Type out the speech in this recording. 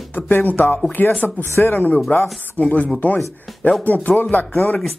Perguntar o que é essa pulseira no meu braço com dois botões, é o controle da câmera que